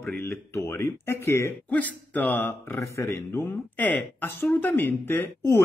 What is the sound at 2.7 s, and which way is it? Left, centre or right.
Speech, left.